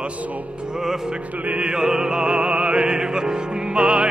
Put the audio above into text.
So perfectly alive. My